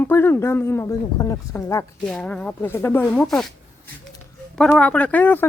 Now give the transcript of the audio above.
પડ્યું ને ડમ, એમાં બધું કનેક્શન લાખીએ. આપણે છે ડબલ મોટર. પરવા આપણે કર્યો હતો.